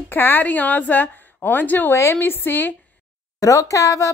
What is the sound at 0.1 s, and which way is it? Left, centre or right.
A woman's voice, left.